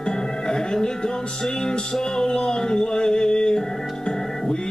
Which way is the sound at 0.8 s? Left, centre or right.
Left.